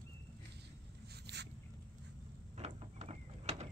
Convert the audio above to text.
(no speech)